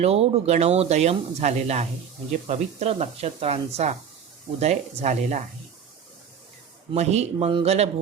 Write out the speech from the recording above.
लोडगणोदयम झालेला आहे, म्हणजे पवित्र नक्षत्रांचा उदय झालेला आहे. मही मंगल.